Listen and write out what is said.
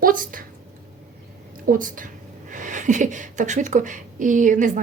Оцт. Оцт. Так швидко і не знаю.